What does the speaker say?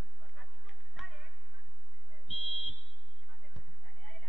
Actitud, dale.